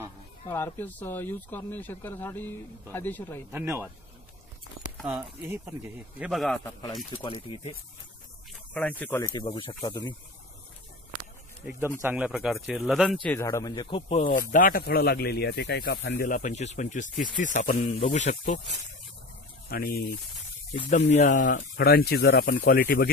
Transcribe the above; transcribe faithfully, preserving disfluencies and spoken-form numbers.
तर R P S use करणे शेतकऱ्यासाठी फायदेशीर राहील. धन्यवाद. अं, हे पण घे. हे- हे बघा आता फळांची क्वालिटी, इथे फळांची क्वालिटी बघू शकता तुम्ही. एकदम चांगल्या प्रकारचे लदनचे झाडं, म्हणजे खूप अं, दाट फळं लागलेली आहेत. एका एका फांदीला पंचवीस पंचवीस, तीस तीस आपण बघू शकतो. आणि एकदम या फळांची जर आपण क्वालिटी बघितली.